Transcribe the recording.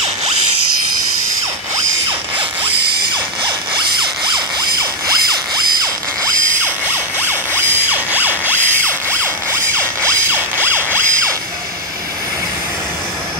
(no speech)